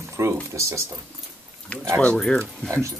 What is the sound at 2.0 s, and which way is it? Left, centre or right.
Speech, centre.